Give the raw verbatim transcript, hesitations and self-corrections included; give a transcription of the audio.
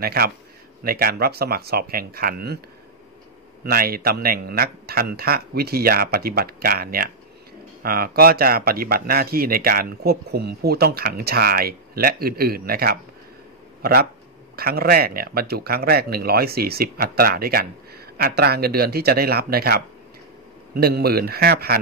นะครับในการรับสมัครสอบแข่งขัน ในตำแหน่งนักทัณฑวิทยาปฏิบัติการเนี่ย ก็จะปฏิบัติหน้าที่ในการควบคุมผู้ต้องขังชายและอื่นๆนะครับ รับครั้งแรกเนี่ยบรรจุครั้งแรกหนึ่งร้อยสี่สิบอัตราด้วยกันอัตราเงินเดือนที่จะได้รับนะครับ หนึ่งหมื่นห้าพัน